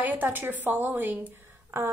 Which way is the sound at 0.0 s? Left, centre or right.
Right.